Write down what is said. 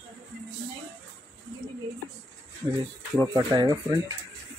ये पूरा कट आएगा फ्रंट।